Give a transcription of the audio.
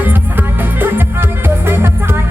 สายคือจังอายตัวใส่ตั้งใจ